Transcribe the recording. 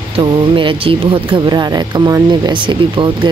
तो मेरा जी बहुत घबरा रहा है। कमान में वैसे भी बहुत।